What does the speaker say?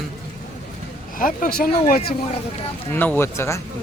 हा पेक्षा 90ची मग आता काय. 90चं का?